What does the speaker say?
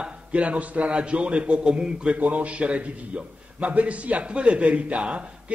che la nostra ragione può comunque conoscere di Dio, ma bensì a quelle verità che